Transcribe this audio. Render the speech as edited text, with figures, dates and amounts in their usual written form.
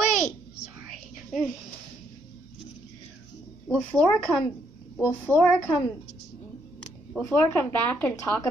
Wait, sorry. Will Flora come back and talk